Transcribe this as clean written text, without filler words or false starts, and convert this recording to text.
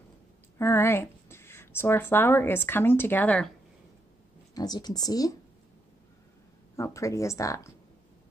All right, so our flower is coming together. As you can see, how pretty is that?